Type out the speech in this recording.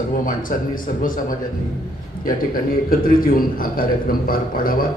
सर्व माणसांनी, सर्व समाजांनी या ठिकाणी एकत्रित येऊन हा कार्यक्रम पार पाडावा.